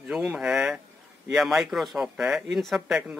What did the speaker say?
Zoom है या Microsoft है, इन सब।